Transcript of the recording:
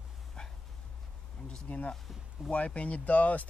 I'm just gonna wipe any dust.